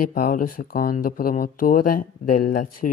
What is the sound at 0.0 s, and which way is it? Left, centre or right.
Speech, left.